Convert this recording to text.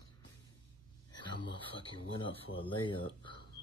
And I motherfucking went up for a layup.